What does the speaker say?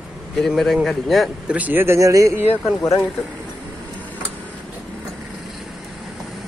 Jadi mereng kadinya terus ieu ganjel ieu kan kurang itu.